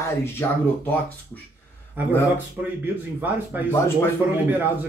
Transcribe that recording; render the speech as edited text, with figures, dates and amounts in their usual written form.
De agrotóxicos. Agrotóxicos proibidos em vários países do mundo foram liberados.